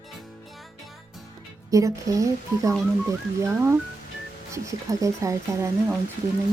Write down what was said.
이렇게 비가 오는데도요, 씩씩하게 잘 자라는 원추리는.